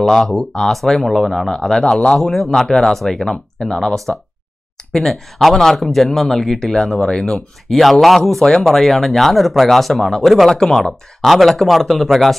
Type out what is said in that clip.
അള്ളാഹു ആശ്രയമുള്ളവനാണ്. അതായത് അള്ളാഹുവിന് നാട്ടുകാർ ആശ്രയിക്കണം എന്നാണ് അവസ്ഥ. പിന്നെ അവൻ ആർക്കും ജന്മം നൽകിയിട്ടില്ല എന്ന് പറയുന്നു. ഈ അള്ളാഹു സ്വയം പറയുകയാണ്, ഞാനൊരു പ്രകാശമാണ്, ഒരു വിളക്കുമാടം. ആ വിളക്കുമാടത്തിൽ നിന്ന് പ്രകാശം.